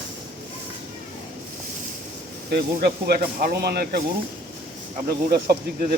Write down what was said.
তো এই গরুটা খুব একটা ভালো মানের একটা গরু। আপনার গরুটা সব দিক দিয়ে।